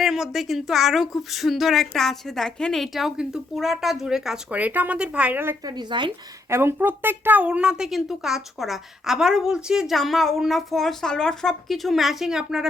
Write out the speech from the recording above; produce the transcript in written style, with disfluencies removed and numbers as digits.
এর মধ্যে কিন্তু আরও খুব সুন্দর একটা আছে, দেখেন এটাও কিন্তু পুরাটা জুড়ে কাজ করে। এটা আমাদের ভাইরাল একটা ডিজাইন এবং প্রত্যেকটা ওড়নাতে কিন্তু কাজ করা। আবারও বলছি, জামা, ওড়না, ফল, সালোয়ার সব কিছু ম্যাচিং আপনারা।